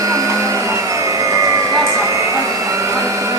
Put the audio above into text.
Gata.